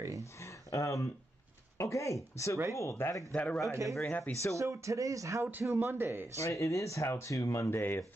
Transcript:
Okay, so right? Cool. That arrived. Okay. I'm very happy. So today's How To Mondays. Right, it is How To Monday.